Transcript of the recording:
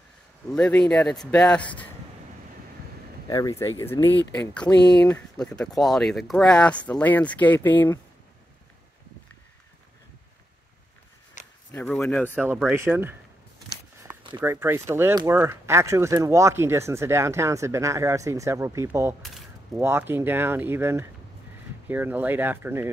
Living at its best. Everything is neat and clean. Look at the quality of the grass, the landscaping. Everyone knows Celebration. It's a great place to live. We're actually within walking distance of downtown. So I've been out here. I've seen several people walking down even here in the late afternoon.